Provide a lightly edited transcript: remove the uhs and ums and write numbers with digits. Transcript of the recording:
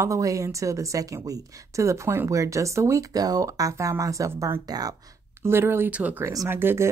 All the way until the second week, to the point where just a week ago, I found myself burnt out, literally to a crisp. My good, good.